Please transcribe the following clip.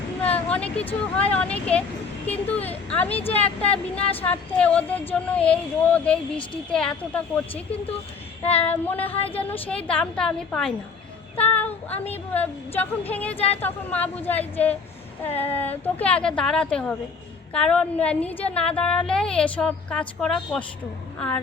অনেক কিছু হয় অনেকে, কিন্তু আমি যে একটা বিনা স্বার্থে ওদের জন্য এই রোদ এই বৃষ্টিতে এতটা করছি, কিন্তু মনে হয় যেন সেই দামটা আমি পাই না। তাও আমি যখন ভেঙে যায় তখন মা বুঝায় যে তোকে আগে দাঁড়াতে হবে, কারণ নিজে না দাঁড়ালে এসব কাজ করা কষ্ট। আর।